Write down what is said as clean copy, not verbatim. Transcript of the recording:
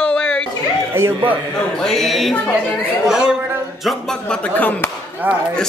Hey, yo, Buck. No way. Yo, Drunk Buck about to come. All right.